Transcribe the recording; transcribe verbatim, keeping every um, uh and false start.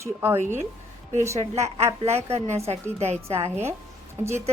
Oil पेशंटला apply करण्यासाठी द्यायचं आहे. जिथे.